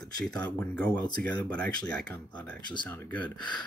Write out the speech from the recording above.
that she thought wouldn't go well together, but actually I kind of thought it actually sounded good.